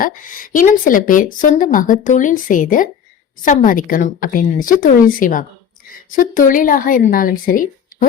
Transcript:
இன்னும் சில பேர் சொந்தமாக தொழில் செய்து சம்பாதிக்கணும் அப்படின்னு நினைச்சு தொழில் செய்வாங்க. ஸோ தொழிலாக இருந்தாலும் சரி,